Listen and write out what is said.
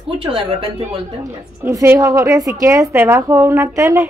Escucho, de repente volteo y así. Y sí, dijo Jorge, si quieres te bajo una tele.